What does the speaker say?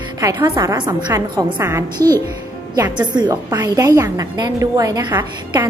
ถ่ายทอดสาระสำคัญของสารที่อยากจะสื่อออกไปได้อย่างหนักแน่นด้วยนะคะการ